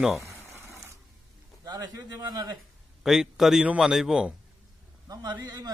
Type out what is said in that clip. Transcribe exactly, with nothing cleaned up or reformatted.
No. ꯌꯥꯔꯦ ꯁꯤꯗꯤ ꯃꯥꯟꯅꯔꯦ꯫ ꯀꯩ ꯀꯔꯤꯅꯣ ꯃꯥꯟꯅꯩꯕꯣ? ꯅꯪ ꯃꯔꯤ ꯑꯩ।